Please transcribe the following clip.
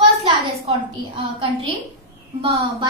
First largest country by